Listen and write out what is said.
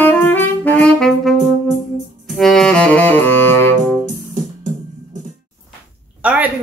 All right,